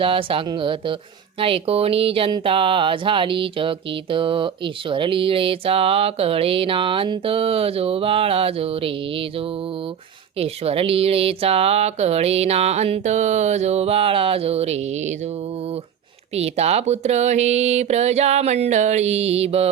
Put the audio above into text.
सांगत, ऐकोनी जनता झाली चकित. ईश्वर लीळेचा कळेना अंत, जो बाळा जो रे जो. ईश्वर लीळेचा कळेना अंत, जो बाळा जो रे जो. पिता पुत्र हे प्रजा मंडळी.